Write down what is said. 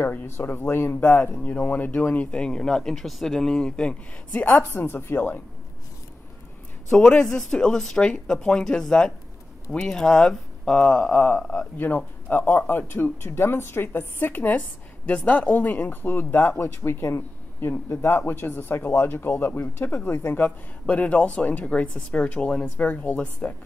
You sort of lay in bed and you don't want to do anything. You're not interested in anything. It's the absence of feeling. So what is this to illustrate? The point is that we have, to demonstrate that sickness does not only include that which we can, that which is the psychological that we would typically think of, but it also integrates the spiritual and it's very holistic.